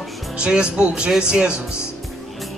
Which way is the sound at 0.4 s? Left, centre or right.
Centre.